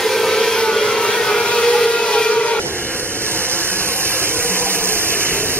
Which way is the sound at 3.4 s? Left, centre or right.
Right.